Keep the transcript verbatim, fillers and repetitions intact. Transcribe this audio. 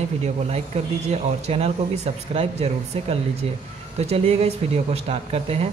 Video को like कर दीजिए और चैनल को भी सब्सक्राइब जरूर से कर लीजिए। तो चलिएगा इस वीडियो को स्टार्ट करते हैं।